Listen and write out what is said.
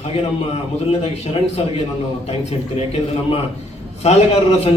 ಹಾಗೆ ನಮ್ಮ ಮೊದಲನೇದಾಗಿ ಶರಣ್ ಸರ್ಗೆ ನಾನು thanks ಹೇಳ್ತೇನೆ. ಯಾಕೆಂದರೆ ನಮ್ಮ ಸಾಲಗಾರರ ಸಂಘ.